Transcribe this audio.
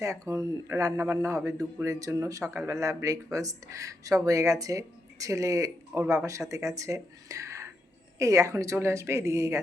এখন রান্না বান্না হবে দুপুরের জন্য। সকালবেলা ব্রেকফাস্ট সব হয়ে গেছে। ছেলে ওর বাবার সাথে গেছে, এই এখনই চলে আসবে, এদিকেই গেছে।